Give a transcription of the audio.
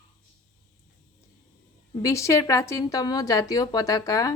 বিশ্বের প্রাচীনতম জাতীয় পতাকা।